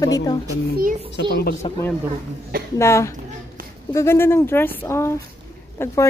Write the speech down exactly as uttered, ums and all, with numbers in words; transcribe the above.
Pa dito. Sa pangbagsak mo yan, durog. Na. Ang gaganda ng dress, oh. Tag four.